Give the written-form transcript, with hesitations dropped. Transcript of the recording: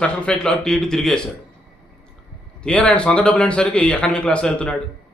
Special ఫ్లైట్లో అటు ఇటు తిరిగేశాడు. తీరా ఆయన సొంత డబ్బులు అనేసరికి ఎకానమీ క్లాస్లో వెళ్తున్నాడు.